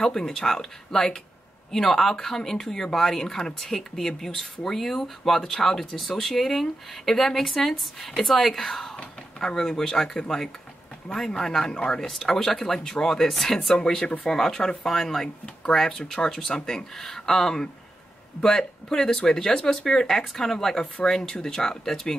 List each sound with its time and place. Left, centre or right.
0.0 s speech: centre
12.1 s speech: centre